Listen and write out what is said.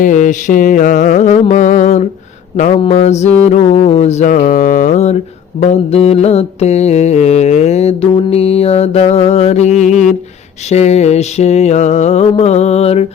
শেষে আমার নামাজ রোজার বদলাতে, দুনিয়াদারির শেষে আমার।